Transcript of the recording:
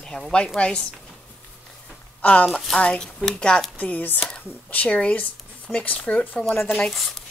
Have white rice. We got these cherries, mixed fruit for one of the nights.